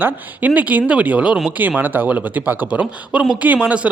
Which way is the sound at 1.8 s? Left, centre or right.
Right.